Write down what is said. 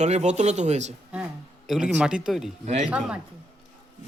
জলের বোতলও তো হয়েছে। হ্যাঁ। এগুলো কি মাটির তৈরি? সব মাটি।